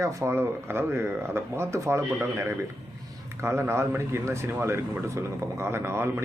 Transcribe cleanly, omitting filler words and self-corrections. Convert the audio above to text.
Follow, அதாவது அதை பார்த்து ஃபாலோ பண்ணுறவங்க நிறைய பேர். காலைல 4 மணிக்கு என்ன சினிமாவில் இருக்குன்னு மட்டும் சொல்லுங்கள் பாப்போம். காலைல 4 மணிக்கு.